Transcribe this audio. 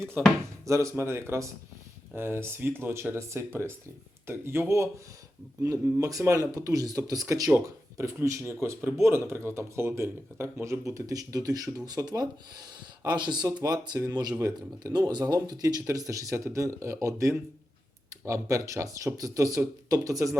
Світла. Зараз в мене якраз світло через цей пристрій. Так, його максимальна потужність, тобто скачок при включенні якогось прибору, наприклад, там холодильника, так, може бути до 1200 Вт, а 600 Вт це він може витримати. Ну, загалом тут є 461 ампер час. Тобто це